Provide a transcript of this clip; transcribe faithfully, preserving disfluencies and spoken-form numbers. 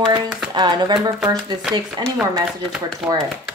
Uh, November first to sixth. Any more messages for Taurus?